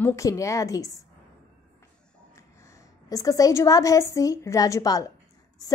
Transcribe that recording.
मुख्य न्यायाधीश। इसका सही जवाब है सी राज्यपाल।